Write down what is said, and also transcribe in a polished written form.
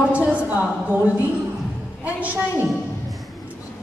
Daughters are Goldie and Shiny.